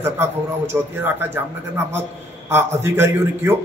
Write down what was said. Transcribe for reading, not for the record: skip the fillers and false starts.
ધક્કા ખવડાવો છો? અત્યારે આખા જામનગરના મત આ અધિકારીઓને કયો.